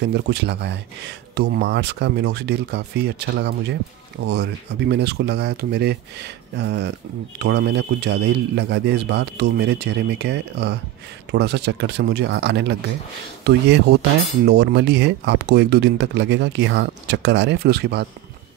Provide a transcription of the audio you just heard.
अंदर कुछ लगाया है। तो मार्स का मिनोक्सिडिल काफ़ी अच्छा लगा मुझे और अभी मैंने इसको लगाया तो मेरे थोड़ा मैंने कुछ ज़्यादा ही लगा दिया इस बार, तो मेरे चेहरे में क्या है थोड़ा सा चक्कर से मुझे आने लग गए। तो ये होता है, नॉर्मली है, आपको एक दो दिन तक लगेगा कि हाँ चक्कर आ रहे हैं, फिर उसके बाद।